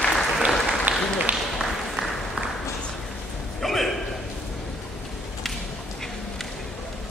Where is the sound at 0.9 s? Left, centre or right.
Right.